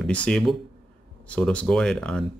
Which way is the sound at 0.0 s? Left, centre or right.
Centre.